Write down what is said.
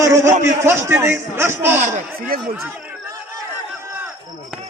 Over की first innings last ball. Serious বলছি।